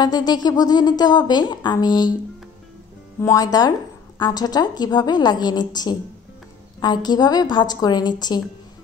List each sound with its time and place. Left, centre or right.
0.0 s speech: centre
3.2 s speech: centre